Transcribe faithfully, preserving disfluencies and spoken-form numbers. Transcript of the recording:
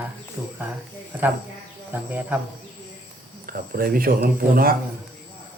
สุขาพระธรรมสังเวธรรม ครับผู้ใดมีโชคนำปูเนาะ